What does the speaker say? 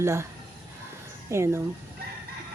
Ayan o.